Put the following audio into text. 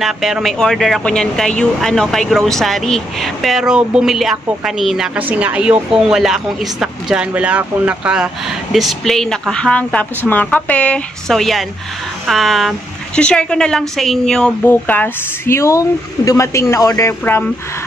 Pero may order ako niyan kay grocery. Pero bumili ako kanina kasi nga ayokong wala akong stock dyan, wala akong naka-display, nakahang, tapos sa mga kape. So yan. Share ko na lang sa inyo bukas yung dumating na order from